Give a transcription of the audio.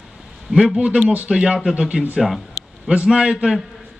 Ми будемо стояти до кінця. Ви знаєте,